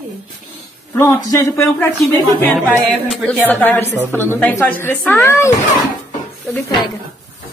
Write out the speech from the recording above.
Pronto, gente, eu ponho um pratinho bem pequeno pra Evelyn, porque ela tá em fase de crescimento. Ai! Alguém pega.